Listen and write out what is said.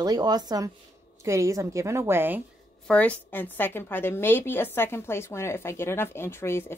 Really awesome goodies I'm giving away. First and second prize. There may be a second place winner if I get enough entries. If